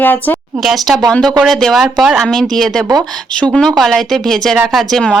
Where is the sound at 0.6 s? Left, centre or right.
Centre.